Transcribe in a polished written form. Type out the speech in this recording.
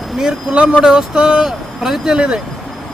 ನೀರು ಕುಲ್ಲ ಮಾಡೋ ವ್ಯವಸ್ಥೆ ಪ್ರಗತಿಯಲ್ಲಿದೆ.